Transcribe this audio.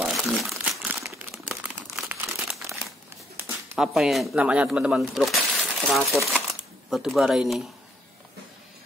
Ini apa ya namanya teman-teman, truk pengangkut batubara ini?